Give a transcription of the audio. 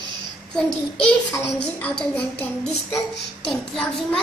28 phalanges, out of them 10 distal, 10 proximal.